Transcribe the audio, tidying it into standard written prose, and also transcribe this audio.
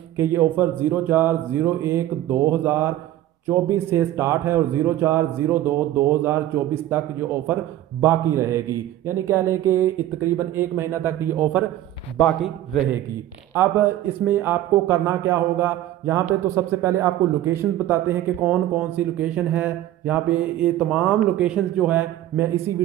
कि ये ऑफ़र 04/01/2024 से स्टार्ट है और 04/02/2024 तक ये ऑफ़र बाकी रहेगी, यानी कह लें कि तकरीबन एक महीना तक ये ऑफ़र बाकी रहेगी। अब इसमें आपको करना क्या होगा, यहाँ पे तो सबसे पहले आपको लोकेशन बताते हैं कि कौन कौन सी लोकेशन है। यहाँ पे ये तमाम लोकेशन जो है मैं इसी।